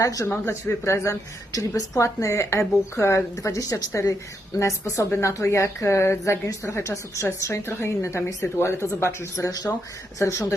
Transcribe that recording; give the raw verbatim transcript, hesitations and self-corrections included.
Że mam dla Ciebie prezent, czyli bezpłatny e-book dwadzieścia cztery sposoby na to, jak zagiąć trochę czasu przestrzeń. Trochę inny tam jest tytuł, ale to zobaczysz zresztą. Zresztą też.